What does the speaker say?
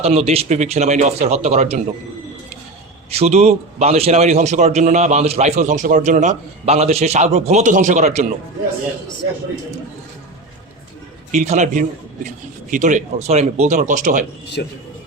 57 দেশপ্রেমিক সেনাবাহিনী অফিসার হত্যা করার জন্য। শুধু বাংলাদেশ সেনাবাহিনী ধ্বংস করার জন্য না, বাংলাদেশ রাইফেল ধ্বংস করার জন্য না, বাংলাদেশের সার্বভৌমত্ব ধ্বংস করার জন্য। পিলখানার ভিতরে, সরি, আমি বলতে আমার কষ্ট হয়।